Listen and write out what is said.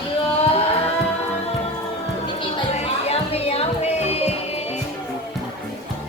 Wow! Yummy, yummy!